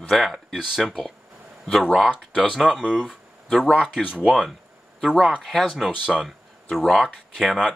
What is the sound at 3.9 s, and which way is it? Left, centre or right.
Speech, centre.